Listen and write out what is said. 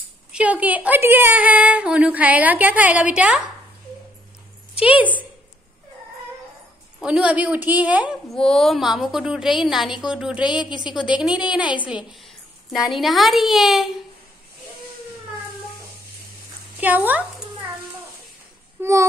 शोके उठ गया है। ओनू खाएगा, क्या खाएगा बेटा? चीज। ओनू अभी उठी है, वो मामू को ढूंढ रही है, नानी को ढूंढ रही है, किसी को देख नहीं रही है ना, इसलिए। नानी नहा रही है। क्या हुआ? मामू।